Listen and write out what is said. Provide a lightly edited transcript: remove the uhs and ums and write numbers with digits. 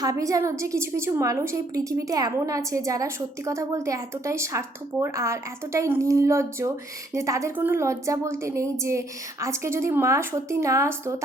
ভাবি জানো যে কিছু কিছু মানুষ এই পৃথিবীতে এমন আছে যারা সত্যি কথা বলতে এতটাই স্বার্থপর আর এতটাই নির্লজ্জ যে তাদের কোনো লজ্জা বলতে নেই, যে আজকে যদি মা সত্যি না আসতো।